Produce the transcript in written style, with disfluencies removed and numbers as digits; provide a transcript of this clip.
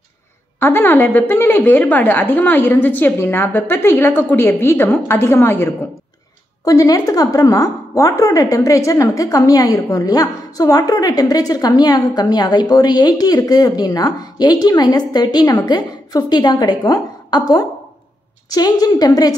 அதனால் வெப்பநிலை வேறுபாடு அதிகமாக இருந்துச்சு அப்படின்னா வெப்பத்தை இழக்கக்கூடிய வீதமும் அதிகமாக இருக்கும். கொஞ்ச நேரத்துக்கு அப்புறமா வாட்டரோட டெம்பரேச்சர் நமக்கு கம்மியாக இருக்கும் இல்லையா? ஸோ வாட்டரோட டெம்பரேச்சர் கம்மியாக கம்மியாக இப்போ ஒரு 80 இருக்குது அப்படின்னா 80 மைனஸ் 30 நமக்கு 50 தான் கிடைக்கும். அப்போது change in temperature.